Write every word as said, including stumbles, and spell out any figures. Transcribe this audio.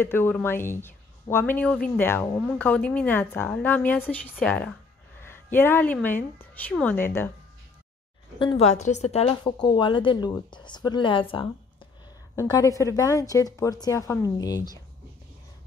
De pe urma ei. Oamenii o vindeau, o mâncau dimineața, la amiază și seara. Era aliment și monedă. În vatră stătea la foc o oală de lut, sfârleaza, în care fierbea încet porția familiei.